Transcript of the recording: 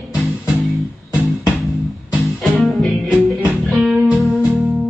(no speech)